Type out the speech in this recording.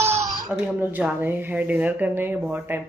अभी हम लोग जा रहे हैं डिनर करने, बहुत टाइम।